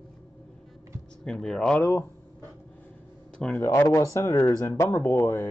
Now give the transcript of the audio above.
This is going to be our auto. It's going to the Ottawa Senators and Bummer Boy.